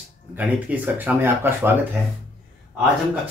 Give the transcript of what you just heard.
गणित की इस कक्षा में आपका स्वागत है। आज हम कक्षा